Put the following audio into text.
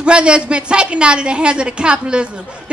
Brother has been taken out of the hands of the capitalism.